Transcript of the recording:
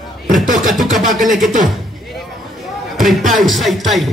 Pretoka tuka bagale gitu. Prepai saitai.